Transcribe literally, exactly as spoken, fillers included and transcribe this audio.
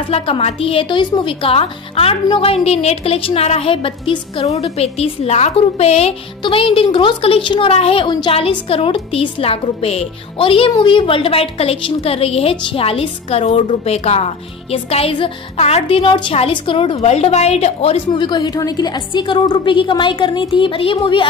लाख कमाती है। तो इस मूवी का आठ दिनों का Indian net collection आ रहा है बत्तीस करोड़ पैंतीस लाख रुपए। तो वही Indian gross collection हो रहा है उनचालीस करोड़ तीस लाख रुपए और ये movie world wide collection कर रही है छियालीस करोड़ रुपए का। यस गाइज, आठ दिन और छियालीस करोड़ वर्ल्ड वाइड और इस मूवी को हिट होने के लिए अस्सी करोड़ रुपए की कमाई करनी थी, पर ये मूवी।